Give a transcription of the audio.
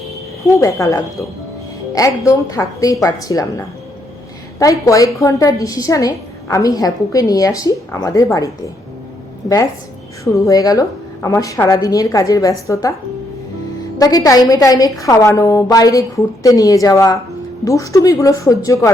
খুব একা লাগতো, একদম থাকতেই পারছিলাম না। তাই কয়েক ঘন্টার ডিসিশানে আমি হ্যাপুকে নিয়ে আসি আমাদের বাড়িতে। ব্যাস, শুরু হয়ে গেল আমার সারাদিনের কাজের ব্যস্ততা। তাকে টাইমে টাইমে খাওয়ানো, বাইরে ঘুরতে নিয়ে যাওয়া, দুষ্টুমিগুলো সহ্য করা।